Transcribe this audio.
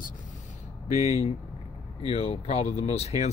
Being, you know, probably the most handsome.